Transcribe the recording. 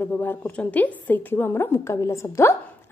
ବ୍ୟବହାର କରୁଛନ୍ତି, ସେଇଥିରୁ ଆମର ମୁକାବିଲା ଶବ୍ଦ।